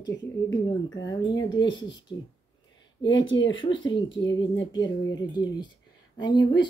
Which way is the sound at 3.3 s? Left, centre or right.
Left.